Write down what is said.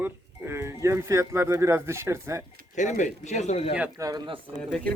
Yem fiyatları da biraz düşerse. Kerim Bey bir şey soracağım. Fiyatlarında sıkıntı. Bekir.